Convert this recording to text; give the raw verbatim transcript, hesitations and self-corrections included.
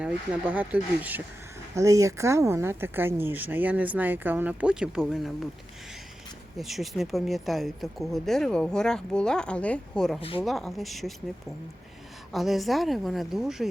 Навіть набагато більше. Але яка вона така ніжна. Я не знаю, яка вона потім повинна бути. Я щось не пам'ятаю такого дерева. В горах була, але в горах була, але щось не пам'ятаю. Але зараз вона дуже.